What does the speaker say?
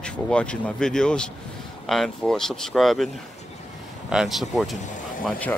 For watching my videos and for subscribing and supporting my channel.